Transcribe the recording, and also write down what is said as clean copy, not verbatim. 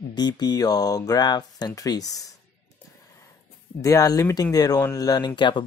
DP or graphs and trees. They are limiting their own learning capability.